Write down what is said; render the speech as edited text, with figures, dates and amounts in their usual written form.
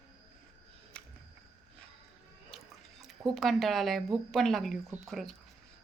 खूप कंटाळा आला आहे, भूक पण लागली खूप खरंच.